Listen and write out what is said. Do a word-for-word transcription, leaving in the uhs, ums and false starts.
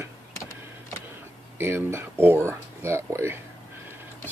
And or that way.